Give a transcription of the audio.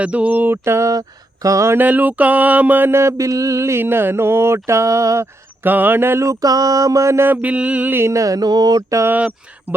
ದೂಟ, ಕಾಣಲು ಕಾಮನ ಬಿಲ್ಲಿನ ನೋಟ, ಕಾಣಲು ಕಾಮನ ಬಿಲ್ಲಿನ ನೋಟ.